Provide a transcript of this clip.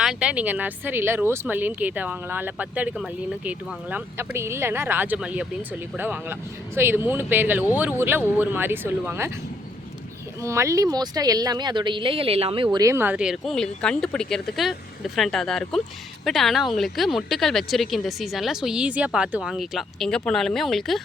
பிளான்ட்டை நீங்கள் நர்சரியில் ரோஸ் மல்லின்னு கேட்டு வாங்கலாம், இல்லை பத்தடுக்கு மல்லின்னு கேட்டு வாங்கலாம். அப்படி இல்லைன்னா ராஜமல்லி அப்படின்னு சொல்லி கூட வாங்கலாம். ஸோ இது 3 பேர்கள், ஒவ்வொரு ஊரில் ஒவ்வொரு மாதிரி சொல்லுவாங்க. மல்லி மோஸ்ட்டாக எல்லாமே அதோட இலைகள் எல்லாமே ஒரே மாதிரி இருக்கும். உங்களுக்கு கண்டுபிடிக்கிறதுக்கு டிஃப்ரெண்ட்டாக தான் இருக்கும். பட் ஆனால் உங்களுக்கு மொட்டுக்கள் வச்சிருக்கு இந்த சீசனில். ஸோ ஈஸியாக பார்த்து வாங்கிக்கலாம். எங்கே போனாலுமே உங்களுக்கு.